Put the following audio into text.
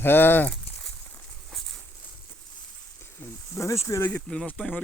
He. Ben hiçbir yere gitmedim. Alttan yukarı.